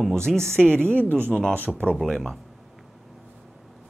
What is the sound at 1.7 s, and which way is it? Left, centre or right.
Speech, centre.